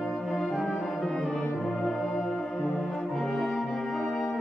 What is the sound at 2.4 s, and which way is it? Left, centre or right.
Music, left.